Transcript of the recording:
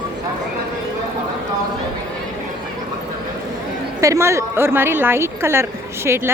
பெருமாள் ஒரு மாதிரி light colour ஷேடில்.